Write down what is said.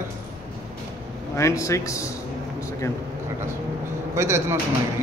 96 second. கரெக்டாக. குவைத்தில் எத்தனை வருஷம் இருக்கிறீங்க?